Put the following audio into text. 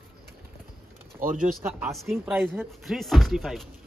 और जो इसका आस्किंग प्राइस है 365।